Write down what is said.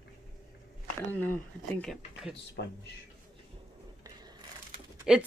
I don't know. I think it could. Sponge. It's